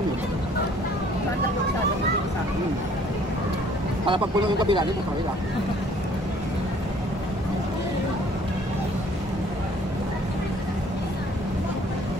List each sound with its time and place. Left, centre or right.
4.0 s speech: centre